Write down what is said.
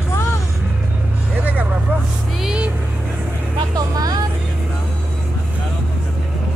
¿Es de garrafón? Sí, para tomar.